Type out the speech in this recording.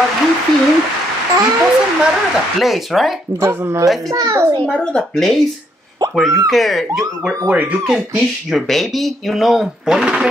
But we think it doesn't matter the place, right? It doesn't matter. I think it doesn't matter the place where you can teach your baby, you know, potty.